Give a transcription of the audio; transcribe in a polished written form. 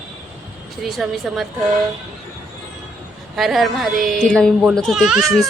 श्री स्वामी समर्थ, हर हर महादेव. तिला मी बोलत होते की श्री.